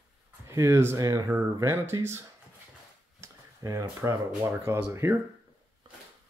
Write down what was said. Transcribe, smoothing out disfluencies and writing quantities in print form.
His and her vanities, and a private water closet here.